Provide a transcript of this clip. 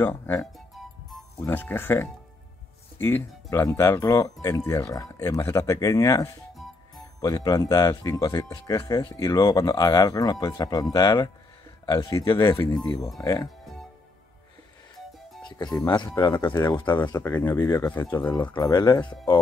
Un esqueje y plantarlo en tierra. En macetas pequeñas podéis plantar 5 o 6 esquejes y luego cuando agarren los podéis trasplantar al sitio definitivo, ¿eh? Así que sin más, esperando que os haya gustado este pequeño vídeo que os he hecho de los claveles.